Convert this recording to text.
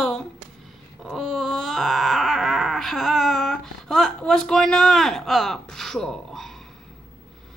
What's going on? Oh, pshaw.